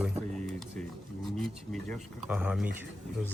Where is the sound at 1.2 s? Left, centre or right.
Centre.